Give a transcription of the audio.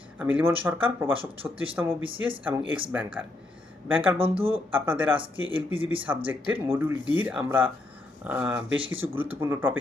আমি লিমন সরকার, প্রভাষক 36তম বিসিএস এবং এক্স ব্যাংকার। ব্যাংকার বন্ধু, আপনাদের আজকে এলপিজিবি সাবজেক্টের মডিউল ডির আমরা বেশ কিছু গুরুত্বপূর্ণ টপিক।